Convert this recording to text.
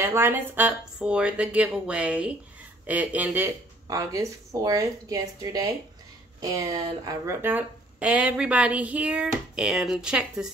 Deadline is up for the giveaway. It ended August 4th yesterday, and I wrote down everybody here and checked to